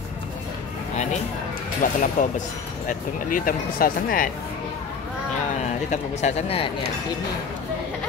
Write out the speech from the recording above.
Ha, ni sebab terlampau besar, dia terlampau besar sangat. Ha, dia terlampau besar sangat ni Hakim ni.